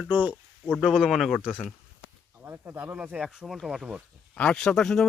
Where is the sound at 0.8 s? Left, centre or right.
Centre.